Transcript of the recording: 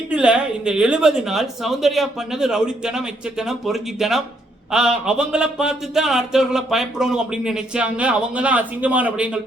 வீட்டுல இந்த 70 நாள் சௌந்தர்யா பண்ணது ரவுடித்தனம், எச்சத்தனம், பொறுக்கித்தனம். அவங்கள பார்த்து தான் அடுத்தவர்களை பயப்படணும் அப்படின்னு நினைச்சாங்க. அவங்க தான் அசிங்கமான விடயங்கள்.